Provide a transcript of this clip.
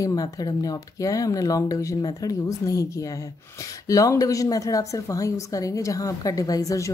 Method हमने opt किया है, हमने long division method use नहीं किया है। Long division method आप सिर्फ वहाँ यूज़ करेंगे जहाँ आपका डिवाइजर जो